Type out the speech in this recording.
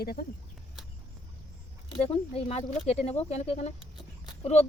এই দেখুন দেখুন এই মাছগুলো কেটে নেবো, কেন কি এখানে রোদ।